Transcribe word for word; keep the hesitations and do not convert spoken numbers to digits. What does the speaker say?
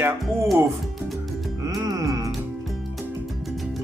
Uff. Mmm.